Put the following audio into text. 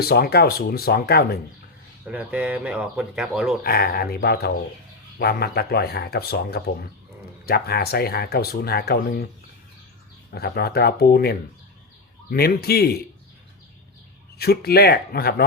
290 291 ก็แล้วแต่ไม่ออกคนจับเอาโลด อันนี้เบ้าเท่าว่ามักหลักลอยหากับ2ครับผม จับหาใส่หา90หา91นะครับเนาะแต่ว่าปูเน้นที่ชุดแรกนะครับเนาะ